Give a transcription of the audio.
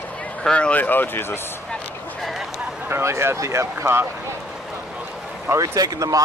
Currently, oh Jesus. Currently at the Epcot. Are we taking the